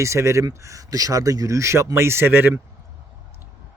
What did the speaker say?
Severim. Dışarıda yürüyüş yapmayı severim.